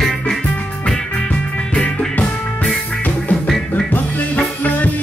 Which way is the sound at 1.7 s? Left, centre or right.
Left.